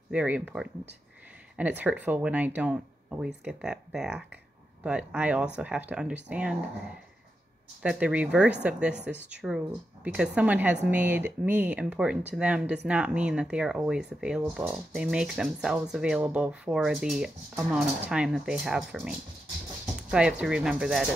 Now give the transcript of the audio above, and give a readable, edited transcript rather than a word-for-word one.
Very important. And it's hurtful when I don't always get that back. But I also have to understand that the reverse of this is true. Because someone has made me important to them does not mean that they are always available. They make themselves available for the amount of time that they have for me. So I have to remember that.